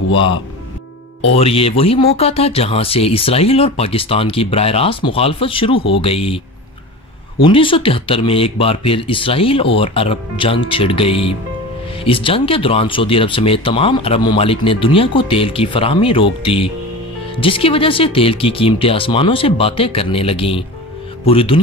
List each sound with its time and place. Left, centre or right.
1.2 s speech: centre
7.4 s speech: centre